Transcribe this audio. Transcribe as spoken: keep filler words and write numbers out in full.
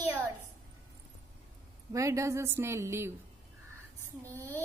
Ears. Where does a snail live? Snail.